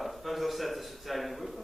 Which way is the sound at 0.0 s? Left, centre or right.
Centre.